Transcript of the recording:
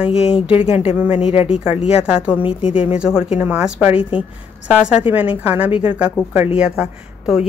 ये 1-1.5 घंटे में मैंने रेडी कर लिया था। तो अम्मी इतनी देर में ज़ोहर की नमाज़ पढ़ी थी, साथ साथ ही मैंने खाना भी घर का कुक कर लिया था। तो ये।